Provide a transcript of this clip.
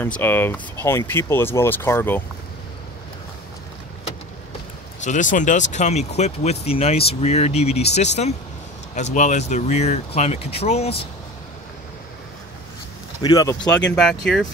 Terms of hauling people as well as cargo. So this one does come equipped with the nice rear DVD system, as well as the rear climate controls. We do have a plug-in back here if